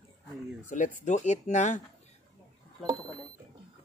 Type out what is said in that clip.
So let's do it na. Plato ka.